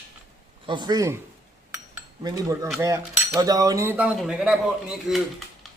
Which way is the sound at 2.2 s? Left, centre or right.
Centre.